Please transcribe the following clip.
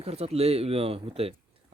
खर्चात लय होतंय.